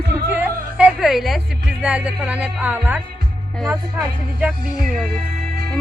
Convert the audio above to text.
Çünkü hep öyle sürprizlerde falan hep ağlar. Evet. Nasıl karşılayacak bilmiyoruz.